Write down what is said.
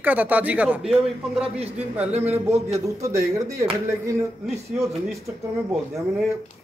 का था, ताजी का था। 15-20 दिन पहले मैंने बोल दिया, दूध तो दे कर दिए फिर, लेकिन लिस्सी हो जल्दी इस चक्कर में बोल दिया मैंने।